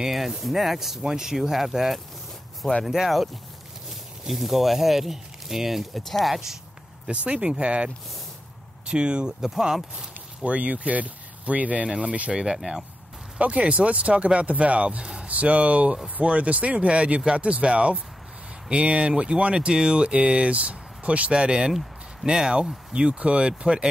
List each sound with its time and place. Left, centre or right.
0.0 s speech: centre
7.2 s speech: right
9.4 s speech: centre
10.4 s speech: right
11.9 s speech: right